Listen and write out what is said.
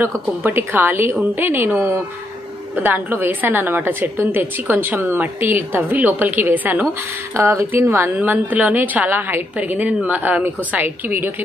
ఒక కుంపటి ఖాళీ ఉంటే నేను దాంట్లో వేసాను అనమాట. చెట్టుని తెచ్చి కొంచెం మట్టి తవ్వి లోపలికి వేశాను. వితిన్ 1 మంత్లోనే చాలా హైట్ పెరిగింది. నేను మీకు సైడ్కి వీడియో క్లిప్.